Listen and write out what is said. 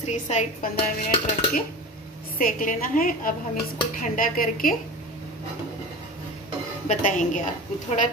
दूसरी side 15 minute रख के सेक लेना है। अब हम इसको ठंडा करके बताएंगे आपको। थोड़ा।